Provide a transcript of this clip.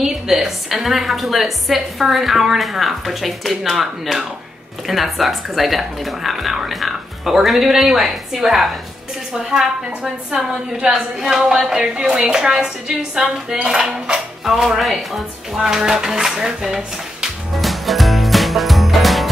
Need this, and then I have to let it sit for an hour and a half, which I did not know. And that sucks because I definitely don't have an hour and a half. But we're gonna do it anyway, see what happens. This is what happens when someone who doesn't know what they're doing tries to do something. All right, let's flour up this surface.